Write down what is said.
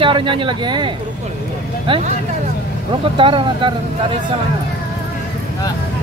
Cara nyanyi lagi, eh? Rokok taruh, taruh, taruh sana.